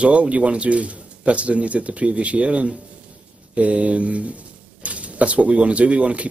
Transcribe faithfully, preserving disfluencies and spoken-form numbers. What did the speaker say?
All you want to do better than you did the previous year, and um, that's what we want to do. We want to keep.